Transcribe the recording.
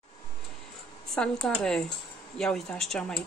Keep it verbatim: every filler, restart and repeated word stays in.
Salutare! Ia uitați ce am aici.